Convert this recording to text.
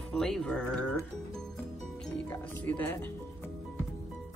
Flavor. Can you guys see that?